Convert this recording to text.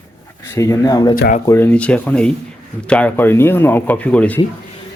সেই জন্যে আমরা চা করে নিচ্ছি এখন। এই চা করে নিয়ে এখন কফি করেছি।